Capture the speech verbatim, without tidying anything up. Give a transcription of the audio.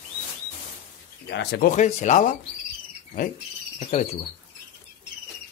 Y ahora se coge, se lava. ¿Veis? Esta lechuga.